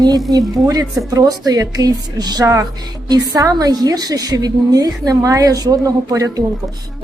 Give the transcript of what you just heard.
Магнітні бурі – це просто якийсь жах. І саме гірше, що від них немає жодного порятунку.